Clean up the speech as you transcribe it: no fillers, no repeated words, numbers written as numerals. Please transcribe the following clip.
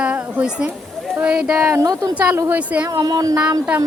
হয়েছে। তো এটা নতুন চালু হয়েছে, অমন নামটা।